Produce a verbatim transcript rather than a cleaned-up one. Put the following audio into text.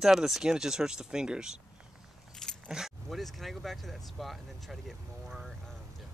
It's out of the skin, it just hurts the fingers. What is, can I go back to that spot and then try to get more um, Yeah.